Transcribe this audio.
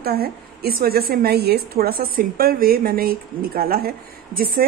है। इस वजह से मैं ये थोड़ा सा सिंपल वे मैंने एक निकाला है जिससे।